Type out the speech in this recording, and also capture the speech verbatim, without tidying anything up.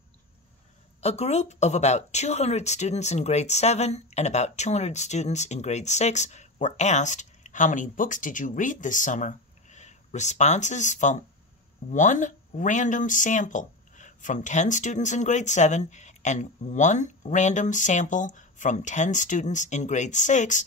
A group of about two hundred students in grade seven and about two hundred students in grade six were asked, how many books did you read this summer? Responses from one random sample from ten students in grade seven and one random sample from ten students in grade six.